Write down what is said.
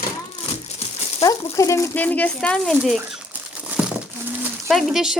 Bak bu kalemliklerini göstermedik. Bak bir de.